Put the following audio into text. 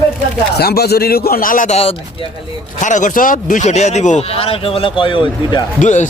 চাম্পাচুরি কোন আলাদা খাড়া করছ, 200 টাকা দিব। 250 বলে কয় ওই দুইটা।